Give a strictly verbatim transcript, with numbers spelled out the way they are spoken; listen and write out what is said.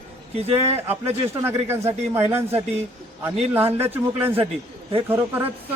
की जे आपल्या ज्येष्ठ नागरिकांसाठी, महिलांसाठी आणि लहानल्या चिमुकल्यांसाठी हे खरोखरच.